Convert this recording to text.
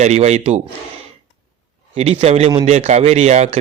ಅರಿವಾಯಿತು. ಇಡೀ ಫ್ಯಾಮಿಲಿ ಮುಂದೆ ಕಾವೇರಿಯ.